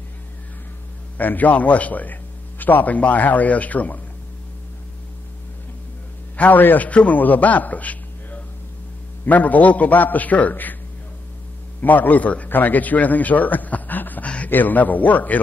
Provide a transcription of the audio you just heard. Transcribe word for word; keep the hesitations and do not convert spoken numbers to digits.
And John Wesley stopping by Harry S. Truman. Harry S. Truman was a Baptist, member of a local Baptist church. Martin Luther, can I get you anything, sir? It'll never work. It'll